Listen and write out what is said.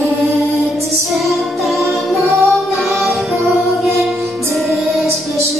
Świata monarchowie, gdzie śpieszno.